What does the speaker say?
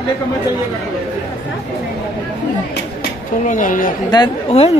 That,